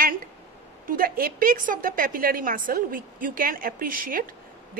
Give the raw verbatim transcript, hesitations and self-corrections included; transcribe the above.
And to the apex of the papillary muscle, we, you can appreciate.